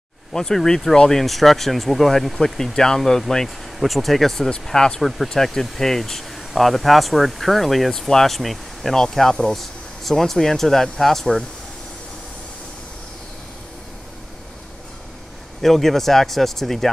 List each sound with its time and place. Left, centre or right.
0.3 s speech: centre
5.0 s speech: centre
15.6 s speech: centre